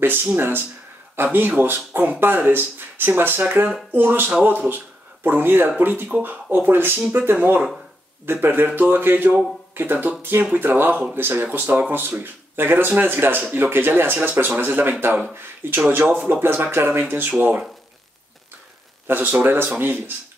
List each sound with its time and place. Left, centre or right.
0.0 s speech: right
3.4 s speech: right
3.9 s speech: right
11.7 s speech: centre
12.5 s speech: right
19.0 s speech: right